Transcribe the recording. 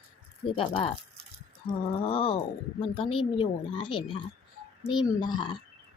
คือแบบว่า โอ้ มันก็นิ่มอยู่นะคะ เห็นไหมคะ นิ่มนะคะ